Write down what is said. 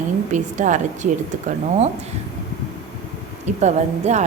பேஸ்ட்டாக அரைச்சி எடுத்துக்கணும். இப்போ வந்து.